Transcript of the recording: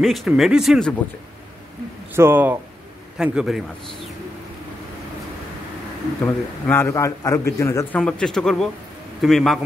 Mixed medicines বোঝে। So thank you very much. তোমাদের আমি আরোগ্যের জন্য যত সম্ভব চেষ্টা করব। তুমি মা।